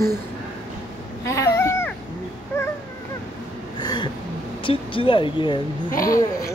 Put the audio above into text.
Do that again.